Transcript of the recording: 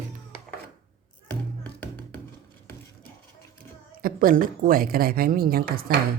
แอปเปิลหรือกล้วยก็ได้ ไผมีหยังก็ใส่